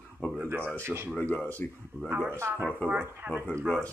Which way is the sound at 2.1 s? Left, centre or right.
Right.